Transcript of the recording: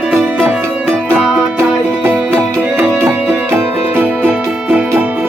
চাই।